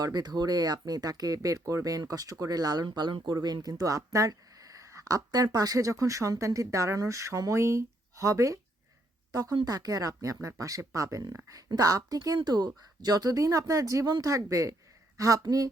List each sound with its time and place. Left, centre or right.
0.0 s a woman's voice: right
3.3 s a woman's voice: right